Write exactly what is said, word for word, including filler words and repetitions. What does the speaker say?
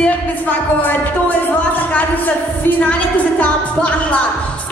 Всех беспокоит, кто из вас окажется в финале To The Top Батла.